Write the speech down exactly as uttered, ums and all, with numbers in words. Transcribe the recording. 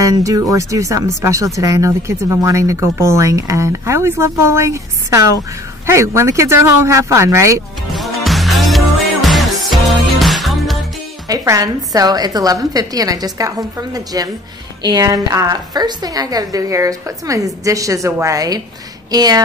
And do or do something special today. I know the kids have been wanting to go bowling, and I always love bowling. So hey, when the kids are home, have fun, right? Hey friends, so it's eleven fifty and I just got home from the gym. And uh, first thing I gotta do here is put some of these dishes away. And